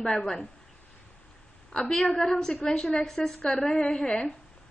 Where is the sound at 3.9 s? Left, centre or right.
Centre.